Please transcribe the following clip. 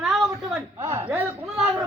நாகப்பட்டவன் 7 குணநாகர.